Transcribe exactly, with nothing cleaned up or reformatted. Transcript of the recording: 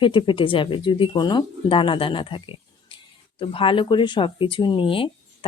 ফেটে ফেটে যাবে যদি কোনো দানা দানা থাকে। তো ভালো করে সব কিছু নিয়ে।